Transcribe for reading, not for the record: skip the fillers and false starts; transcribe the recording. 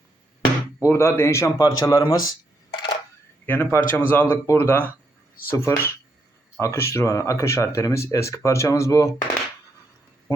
Burada değişen parçalarımız. Yeni parçamızı aldık burada. Sıfır akış şalterimiz. Eski parçamız bu.